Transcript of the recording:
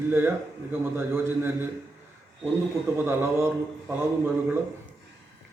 ಜಿಲ್ಲೆಯ ನಿಗಮದ ಯೋಜನೆಯಲ್ಲಿ ಒಂದು ಕುಟುಂಬದ ಹಲವಾರು ಫಲಾನುಭವಿಗಳು.